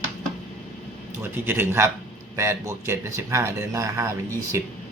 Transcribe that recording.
ตัวที่จะถึงครับ8บวก7เป็น15เดินหน้า5เป็น20